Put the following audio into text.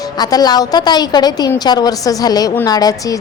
आता लावतात आईकडे 3-4 वर्ष झाले उन्हाळ्याची.